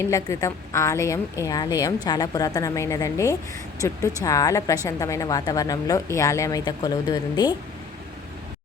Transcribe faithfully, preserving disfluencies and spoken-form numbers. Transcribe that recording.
ఏళ్ళ క్రితం ఆలయం. ఈ ఆలయం చాలా పురాతనమైనదండి. చుట్టూ చాలా ప్రశాంతమైన వాతావరణంలో ఈ ఆలయం అయితే కొలువుదీరింది.